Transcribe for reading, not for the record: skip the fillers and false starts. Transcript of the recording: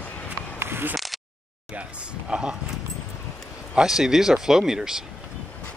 These are gas. Uh-huh. I see. These are flow meters.